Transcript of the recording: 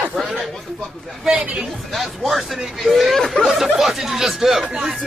Brandon, what the fuck was that? That's worse than EBC. What the fuck did you just do?